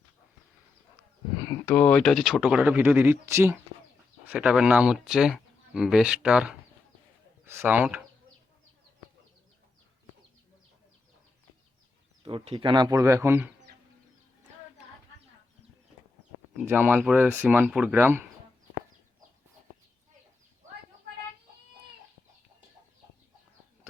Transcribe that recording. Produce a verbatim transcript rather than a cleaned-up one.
তো এটা হচ্ছে ছোটো করে একটা ভিডিও দিয়ে দিচ্ছি। সেটআপের নাম হচ্ছে বেস্টার সাউন্ড। তো ঠিকানা পড়বে এখন জামালপুরের সীমানপুর গ্রাম।